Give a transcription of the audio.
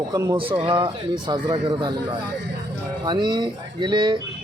कोकण महोत्सव हा मी साजरा करत आलेलो आहे आणि गेले.